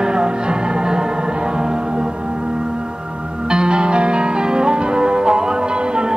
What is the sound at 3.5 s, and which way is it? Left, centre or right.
Music, right.